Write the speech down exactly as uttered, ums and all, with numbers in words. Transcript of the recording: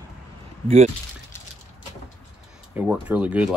Good. It worked really good.